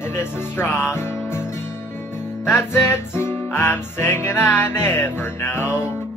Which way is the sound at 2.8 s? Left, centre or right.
Left.